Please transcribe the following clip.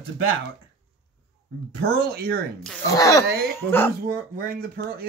It's about pearl earrings. Okay. But who's wearing the pearl